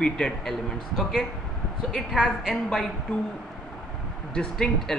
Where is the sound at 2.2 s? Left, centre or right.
Centre.